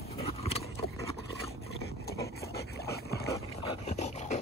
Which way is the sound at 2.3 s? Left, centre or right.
Left.